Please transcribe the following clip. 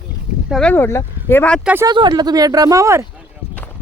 सगळं सोडलं. हे भात कशावर सोडलं तुम्ही? ड्रमावर?